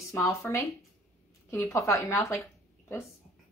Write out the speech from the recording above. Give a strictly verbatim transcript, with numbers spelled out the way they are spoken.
Smile for me. Can you puff out your mouth like this?